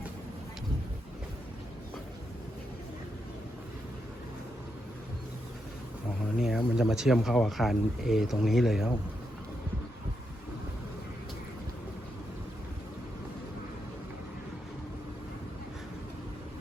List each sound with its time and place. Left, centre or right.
6.4 s speech: centre